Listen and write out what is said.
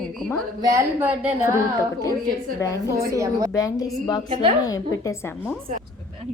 కుంకుమ, ఫ్రూట్ ఒకటి, బ్యాంగిల్స్ బాక్స్లోనే పెట్టేశాము.